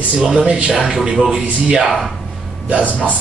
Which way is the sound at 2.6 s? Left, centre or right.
Right.